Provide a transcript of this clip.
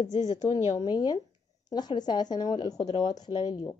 زيت زيتون يوميا، واحرص على تناول الخضروات خلال اليوم.